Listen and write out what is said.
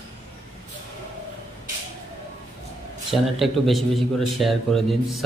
চ্যানেলটা একটু বেশি বেশি করে শেয়ার করে দিন।